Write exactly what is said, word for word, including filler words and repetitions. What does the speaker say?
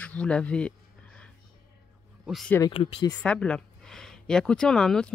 Je vous l'avais aussi avec le pied sable. Et à côté, on a un autre.